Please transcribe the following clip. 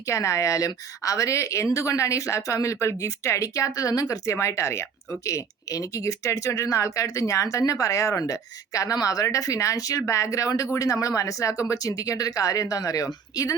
ായാലും അവർ എന്തുകൊണ്ടാണ് ഈ പ്ലാറ്റ്ഫോമിൽ ഇപ്പോൾ ഗിഫ്റ്റ് അടിക്കാത്തതെന്നും കൃത്യമായിട്ട് അറിയാം. ഓക്കെ, എനിക്ക് ഗിഫ്റ്റ് അടിച്ചുകൊണ്ടിരുന്ന ആൾക്കാരടുത്ത് ഞാൻ തന്നെ പറയാറുണ്ട്. കാരണം അവരുടെ ഫിനാൻഷ്യൽ ബാക്ക്ഗ്രൗണ്ട് കൂടി നമ്മൾ മനസ്സിലാക്കുമ്പോൾ ചിന്തിക്കേണ്ട ഒരു കാര്യം എന്താണെന്നറിയോ? ഇത്.